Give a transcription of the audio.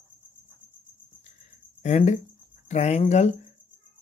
And triangle.